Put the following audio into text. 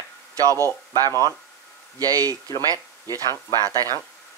Cho bộ ba món: dây km, dây thắng và tay thắng.